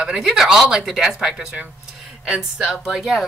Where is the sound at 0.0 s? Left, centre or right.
Centre.